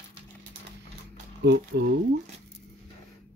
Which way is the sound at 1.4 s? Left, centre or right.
Right.